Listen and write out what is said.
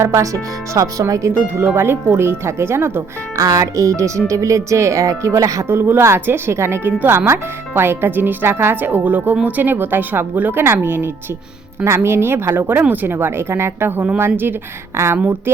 পাশে সব সময় কিন্তু ধুলোবালি পড়েই থাকে, জানো তো। আর এই ড্রেসিং টেবিলের যে কি বলে হাতলগুলো আছে, সেখানে কিন্তু আমার কয়েকটা জিনিস রাখা আছে, ওগুলোকেও মুছে নেব। তাই সবগুলোকে নামিয়ে নিচ্ছি, নামিয়ে নিয়ে ভালো করে মুছে নেবো। আর এখানে একটা হনুমানজির মূর্তি।